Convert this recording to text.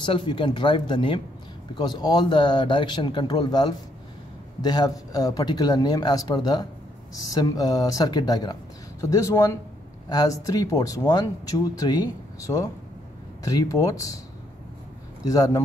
Yourself you can derive the name, because all the direction control valve, they have a particular name as per the circuit diagram. So this one has three ports, 1, 2, 3. So three ports. These are